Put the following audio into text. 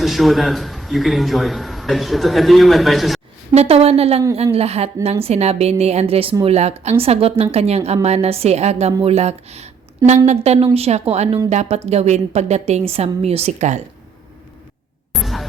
A show that you can enjoy. Ito yung advice niya. Natawa na lang ang lahat ng sinabi ni Andres Muhlach ang sagot ng kanyang ama na si Aga Muhlach nang nagtanong siya kung anong dapat gawin pagdating sa musical.